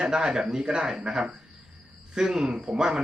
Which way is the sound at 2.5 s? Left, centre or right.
Right.